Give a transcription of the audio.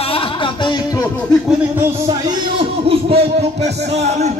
Arca dentro. E quando então saiu, os bois tropeçaram.